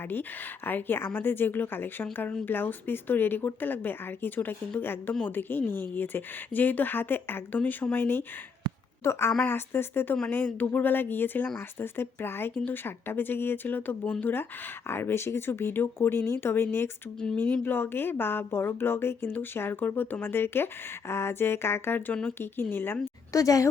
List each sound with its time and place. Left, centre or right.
0.1 s a woman's voice: left
10.2 s speech: left
14.0 s speech: left
14.8 s speech: left
23.3 s a woman's voice: left